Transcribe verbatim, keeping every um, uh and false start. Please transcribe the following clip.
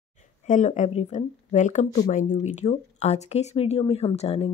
Hello everyone, welcome to my new video. आज के इस वीडियो में हम जानेंगे।